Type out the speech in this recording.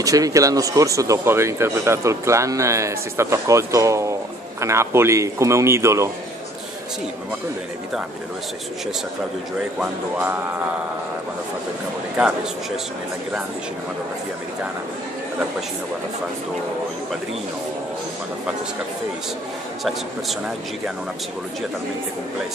Dicevi che l'anno scorso, dopo aver interpretato il Clan, sei stato accolto a Napoli come un idolo. Sì, ma quello è inevitabile, lo è successo a Claudio Gioè quando ha fatto il Capo dei Capi, è successo nella grande cinematografia americana ad Al Pacino quando ha fatto Il Padrino, quando ha fatto Scarface. Sai, sono personaggi che hanno una psicologia talmente complessa.